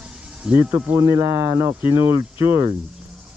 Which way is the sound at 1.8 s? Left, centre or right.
Right.